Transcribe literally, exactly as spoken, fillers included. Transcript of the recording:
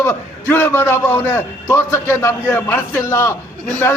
ಕೀಳು ಮನೋಭಾವನೆ ತೋರ್ಸಕ್ಕೆ ನಮಗೆ ಮನಸ್ಸಿಲ್ಲ. ನಿಮ್ಮೆಲ್ಲ.